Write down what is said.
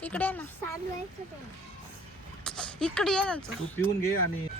इकडे ये ना. इकडे ये ना तू. तू पिऊन घे आणि.